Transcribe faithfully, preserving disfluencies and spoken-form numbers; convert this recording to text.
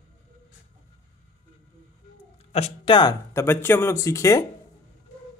Star. तो बच्चों हम लोग सीखे।